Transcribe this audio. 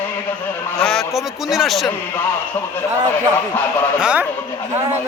কবে কোন দিন আসছেন? হ্যাঁ।